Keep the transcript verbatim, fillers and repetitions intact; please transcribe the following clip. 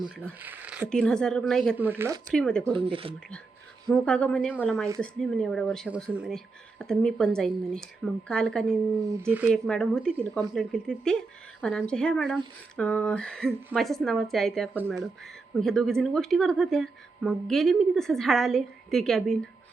म्हटलं तर तीन हजार नाही घेत म्हटलं, फ्रीमध्ये करून देतो म्हटलं. हो का गं म्हणे, मला माहीतच नाही म्हणे एवढ्या वर्षापासून म्हणे, आता मी पण जाईन म्हणे. मग काल का नाही जे ते एक मॅडम होती, तिनं कंप्लेंट केली होती ते, आणि आमच्या ह्या मॅडम माझ्याच नावाचे आहे त्या पण मॅडम. मग ह्या दोघीजणी गोष्टी करत होत्या. मग गेली मी तिथं झाडाले ते कॅबिन.